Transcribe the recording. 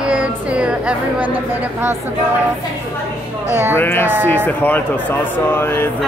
You to everyone that made it possible. And Brenes is the heart of Southside.